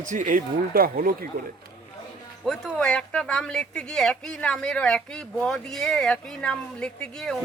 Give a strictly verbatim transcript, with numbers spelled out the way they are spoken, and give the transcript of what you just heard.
বলছি, এই ভুলটা হলো কি করে? ওই তো একটা নাম লিখতে গিয়ে একই নামের একই ব দিয়ে একই নাম লিখতে গিয়ে।